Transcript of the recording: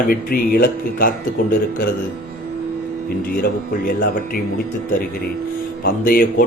வெற்றி இலக்கு காத்து கொண்டிருக்கிறது. இன்று இரவுக்குள் எல்லாவற்றையும் முடித்து தருகிறேன். பந்தய.